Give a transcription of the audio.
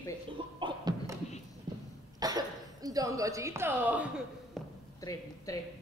Don Goyito. Tres, tres.